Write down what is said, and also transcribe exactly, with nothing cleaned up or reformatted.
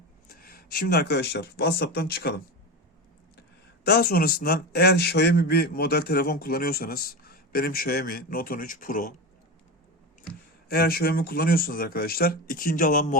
Şimdi arkadaşlar, WhatsApp'tan çıkalım. Daha sonrasından eğer Xiaomi bir model telefon kullanıyorsanız, benim Xiaomi Note on üç Pro. Eğer Xiaomi kullanıyorsanız arkadaşlar, ikinci alan.